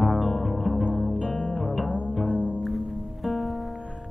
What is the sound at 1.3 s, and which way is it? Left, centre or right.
Music, left.